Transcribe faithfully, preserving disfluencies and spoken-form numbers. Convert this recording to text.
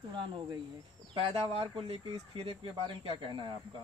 उड़ान हो गई है। पैदावार को लेके इस खीरे के बारे में क्या कहना है आपका?